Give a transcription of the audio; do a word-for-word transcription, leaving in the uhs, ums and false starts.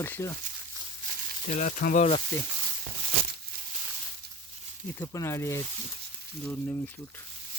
वर्ष त्याला थांबावं लागते. इथं पण आले आहेत दोन नवीन शूट.